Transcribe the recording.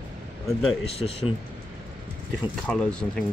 I've noticed there's some different colours and things.